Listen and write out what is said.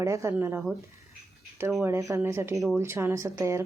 वड्या करणार आहोत. तर वड्या करण्यासाठी रोल छान असा तयार.